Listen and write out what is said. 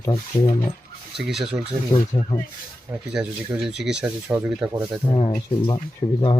তারপরে আমরা চিকিৎসা চলছে? চলছে এখন। মানে কি চাইছো যে কেউ যদি চিকিৎসা সহযোগিতা করে, তাই তো? হ্যাঁ, সুবিধা হয়।